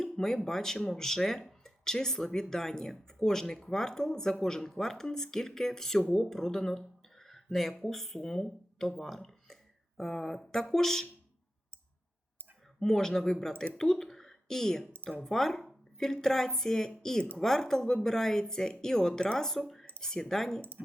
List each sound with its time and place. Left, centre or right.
0.0 s a sound: centre
0.4 s speech: centre
12.8 s speech: centre
20.6 s speech: right